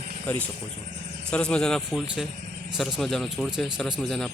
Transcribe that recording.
કરી શકો છો. સરસ મજાના ફૂલ છે, સરસ મજાનો છોડ છે, સરસ મજાના.